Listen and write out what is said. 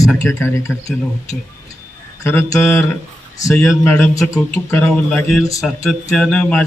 सारख्या कार्यकर्त्याला होतोय. खरं तर सय्यद मॅडमचं कौतुक करावं लागेल. सातत्यानं माझ्या.